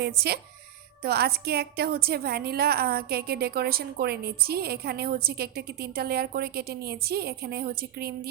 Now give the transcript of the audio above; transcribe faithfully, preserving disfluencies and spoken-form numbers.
হয়েছে। তো আজকে একটা হচ্ছে ভ্যানিলা কেকের ডেকোরেশন করে নিচ্ছি। এখানে হচ্ছে কেকটাকে তিনটা লেয়ার করে কেটে নিয়েছি। এখানে হচ্ছে ক্রিম দিয়ে।